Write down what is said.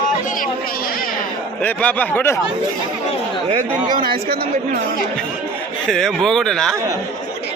ఏ పాప కొట్టు. దీనికి ఏమైనా అయస్కాంతం పెట్టినా? ఏం పోగొట్టనా?